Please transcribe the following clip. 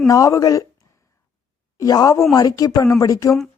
நாவுகள் யாவும் அறிக்கை பண்ணும்படிக்கும்.